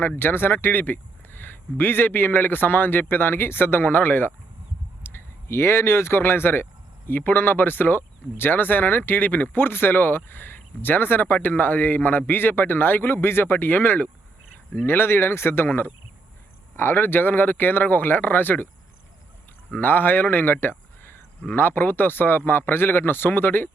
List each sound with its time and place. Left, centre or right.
0.2 s speech: left
19.7 s speech: left